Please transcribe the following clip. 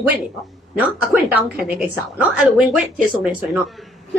ခွင့်တွေပေါ့နော်အခွင့်တောင်းခံတဲ့ကိစ္စပေါ့နော်အဲ့လိုဝင်ခွင့်ဖြေဆိုမယ်ဆိုရင်တော့။